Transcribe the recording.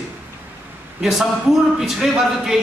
ये संपूर्ण पिछड़े वर्ग के।